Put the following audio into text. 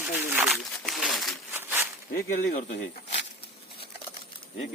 हे केरळी करतो हे.